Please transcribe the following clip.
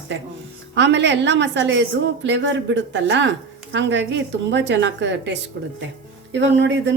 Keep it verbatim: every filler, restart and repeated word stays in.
ಆಮೇಲೆ ಎಲ್ಲ ಮಸಾಲೆದು ಫ್ಲೇವರ್ ಬಿಡುತ್ತಲ್ಲ, ಹಾಗಾಗಿ ತುಂಬ ಚೆನ್ನಾಗಿ ಟೇಸ್ಟ್ ಕೊಡುತ್ತೆ. ಇವಾಗ ನೋಡಿ, ಇದನ್ನು.